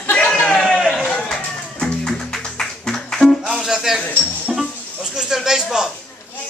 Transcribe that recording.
Vamos a hacer. ¿Os gusta el béisbol?